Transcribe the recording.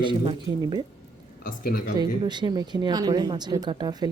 সে মাখিয়ে নিবে। আজকে না কালকে। তো এগুলো সে মেখে নেওয়ার পরে মাছের কাঁটা ফেলে।